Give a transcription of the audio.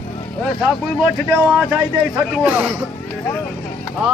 اے ساکوں مٹھ ݙیو، آ سائی دے سٹوں۔